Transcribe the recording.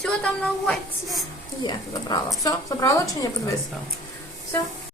Все там на оці. Є, забрала. Все, забрала чи ні? Подивись. Все.